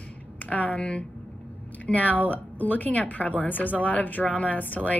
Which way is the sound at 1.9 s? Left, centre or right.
Left.